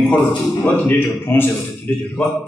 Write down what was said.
འཁོར། འོ་དེ་འདྲའི་སྒྲུང་ཟེར་བ་དེ་དེ་འདྲ་ཅིག་རེད་པ།